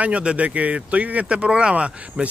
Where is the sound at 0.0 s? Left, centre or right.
Right.